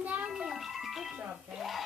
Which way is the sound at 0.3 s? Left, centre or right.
Centre.